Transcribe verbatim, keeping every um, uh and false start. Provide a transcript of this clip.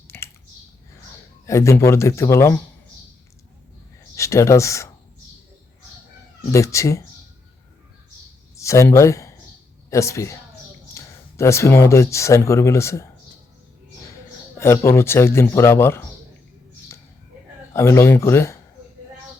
একদিন পরে দেখতে পেলাম স্ট্যাটাস দেখছি sign by SP. তো এসপি মহোদয় সাইন করে ফেলেছে। এরপর হচ্ছে একদিন পরে আবার আমি লগ ইন করে।